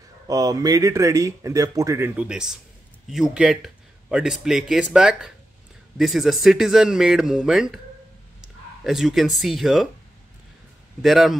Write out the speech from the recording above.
Made it ready and they have put it into this. You get a display case back. This is a Citizen made movement. As you can see here, there are